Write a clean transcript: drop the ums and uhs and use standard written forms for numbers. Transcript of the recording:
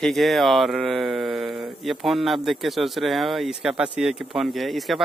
ठीक है। और ये फ़ोन आप देख के सोच रहे हो इसके पास ये कि फ़ोन क्या है, इसके पास।